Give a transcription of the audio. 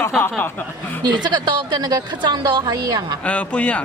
你这个刀跟那个刻章刀还一样啊？不一样。